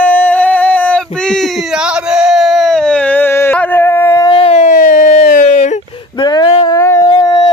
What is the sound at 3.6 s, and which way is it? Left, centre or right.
Howl, left.